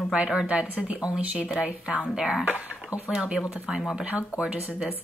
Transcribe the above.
Ride or Die. This is the only shade that I found there. Hopefully I'll be able to find more, but how gorgeous is this?